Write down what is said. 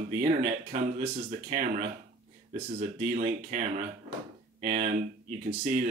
The internet comes, this is the camera. This is a DLink camera, and you can see